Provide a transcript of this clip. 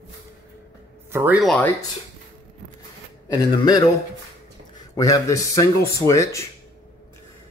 Three lights, and in the middle, we have this single switch.